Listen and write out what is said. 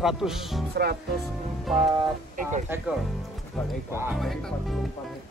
100 104 acre. 4 acre. Wow. 44.